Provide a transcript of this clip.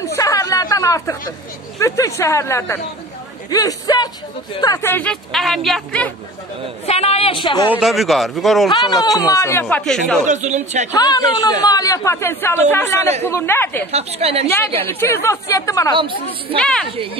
Şəhərlərdən artıqdır. Bütün şəhərlərdən. Yüksək stratejik əhəmiyyətli sənaye şəhəri. Oldu Vüqar. Vüqar olmuşsa lap Hanı onun maliyyə kim olsa o. Şimdi potensialı? Hanı onun maliyyə potensialı? Fəhlənin pulu nədir? Nədir? 237 manat. Mən.